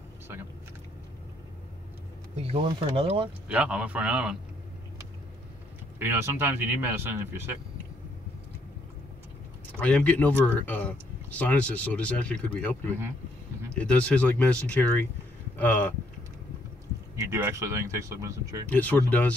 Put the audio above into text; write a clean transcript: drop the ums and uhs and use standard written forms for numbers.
Second. You going for another one? Yeah, I went for another one. You know, sometimes you need medicine if you're sick. I am getting over sinuses, so this actually could be helping me. It does taste like medicine cherry. You do actually think it tastes like medicine cherry? It sort of does.